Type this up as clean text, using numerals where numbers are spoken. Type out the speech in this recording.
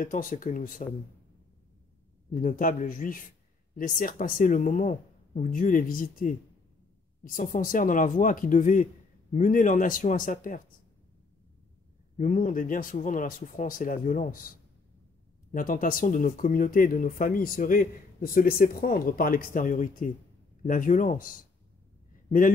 Étant ce que nous sommes. Les notables juifs laissèrent passer le moment où Dieu les visitait. Ils s'enfoncèrent dans la voie qui devait mener leur nation à sa perte. Le monde est bien souvent dans la souffrance et la violence. La tentation de nos communautés et de nos familles serait de se laisser prendre par l'extériorité, la violence. Mais la